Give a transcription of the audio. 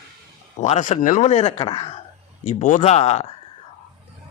వారు అసలు నిలవలేరు అక్కడ. ఈ బోధ.